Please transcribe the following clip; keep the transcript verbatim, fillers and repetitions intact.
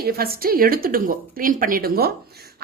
First எடுத்துடுங்கோ, clean பண்ணிடுங்கோ.